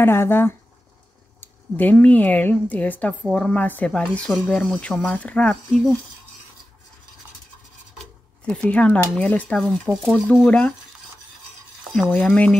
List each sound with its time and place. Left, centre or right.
0.0 s speech: left
8.0 s dishes: centre
9.9 s speech: centre
10.3 s speech: centre
11.9 s speech: centre